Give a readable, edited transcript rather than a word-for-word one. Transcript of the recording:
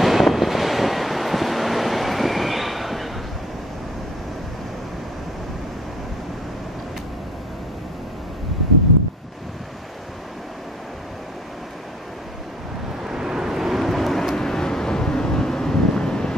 ご利用くださいまして。